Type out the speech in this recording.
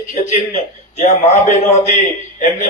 ખેંચીને જ્યાં મા બહેનો હતી એમને.